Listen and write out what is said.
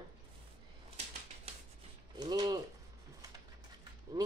Ini.